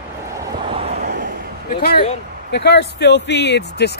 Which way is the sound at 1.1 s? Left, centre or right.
Right.